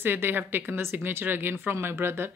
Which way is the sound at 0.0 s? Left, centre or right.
Right.